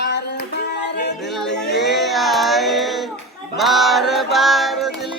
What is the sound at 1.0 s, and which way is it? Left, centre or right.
Music, left.